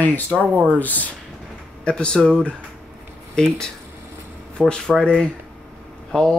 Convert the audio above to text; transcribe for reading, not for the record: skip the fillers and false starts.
Star Wars Episode 8 Force Friday haul.